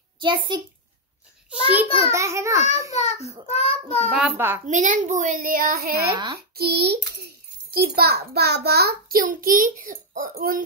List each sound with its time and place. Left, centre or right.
0.2 s a child's voice: centre
1.9 s a child's voice: left
2.1 s a child's voice: centre
2.9 s a child's voice: left
4.1 s a child's voice: centre
4.6 s a child's voice: right
6.1 s a child's voice: centre
6.5 s a child's voice: right